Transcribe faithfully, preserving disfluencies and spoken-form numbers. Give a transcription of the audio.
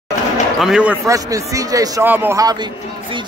I'm here with freshman C J Shaw Mojave. C J.